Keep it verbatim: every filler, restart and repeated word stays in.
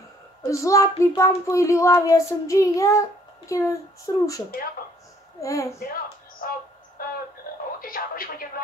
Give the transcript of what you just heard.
Златни пампо или лави С М G, ќе не срушат. Е. Ти сакаш кој ќе.